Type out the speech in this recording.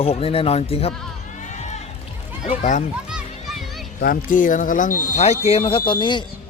6นี่แน่นอนจริงครับ ตามจี้กันกำลังท้ายเกมนะครับตอนนี้